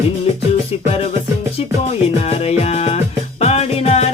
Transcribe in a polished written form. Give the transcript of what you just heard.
నిన్ను చూసి పరవశించిపోయినారయా. పాడినార.